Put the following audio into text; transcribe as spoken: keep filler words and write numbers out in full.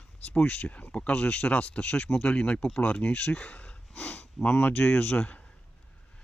Spójrzcie, pokażę jeszcze raz te sześć modeli najpopularniejszych. Mam nadzieję, że